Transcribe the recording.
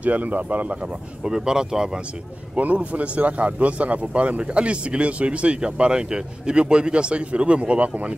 Jɛyalen don a baara la ka ban, o bɛ baara tɔ avancer. Bon, n'olu fana sera k'a dɔn sisan k'a fɔ baara in bɛ kɛ, hali i sigilen so, i bɛ se k'i ka baara in kɛ, i bɛ bɔ, i b'i ka saki feere, ou bien mɔgɔ b'a commande.